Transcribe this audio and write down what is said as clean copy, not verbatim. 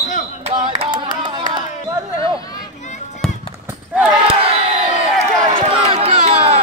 Dai, dai, dai.